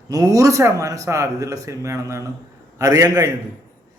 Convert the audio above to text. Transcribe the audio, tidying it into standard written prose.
100% സാധ്യതയുള്ള സിനിമയാണെന്നാണ് അറിയാൻ കഴിഞ്ഞത്.